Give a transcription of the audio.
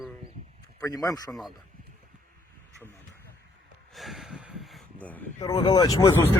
Понимаем, що надо. Що надо. Да. Віктор Миколаївич, ми зустрілися.